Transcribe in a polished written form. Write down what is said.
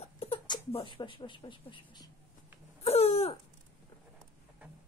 باش، باش، باش، باش، باش، باش.